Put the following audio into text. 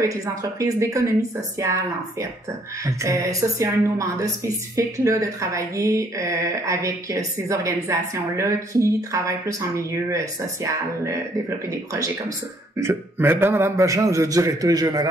Avec les entreprises d'économie sociale, en fait. Ça, c'est un de nos mandats spécifiques, là, de travailler avec ces organisations-là qui travaillent plus en milieu social, développer des projets comme ça. Maintenant, Mme Bachand, vous êtes directrice générale.